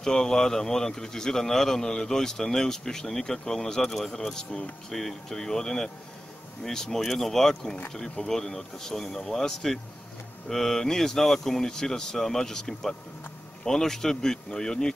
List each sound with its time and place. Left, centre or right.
0.0 s speech: centre